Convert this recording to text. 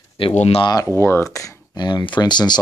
It will not work. And for instance,